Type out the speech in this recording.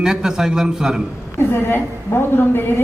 Minnet ve saygılarımı sunarım. Üzere Bodrum Belediye.